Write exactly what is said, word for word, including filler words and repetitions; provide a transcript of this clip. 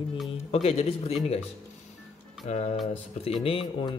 Ini. Oke, jadi seperti ini guys. Uh, seperti ini.